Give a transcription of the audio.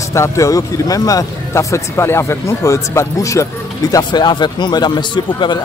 Administratè yo ki li menm ta fè ti pale avèk nou, ti bat bouch li ta fè avèk nou, medam, mesye, pou pèmèt.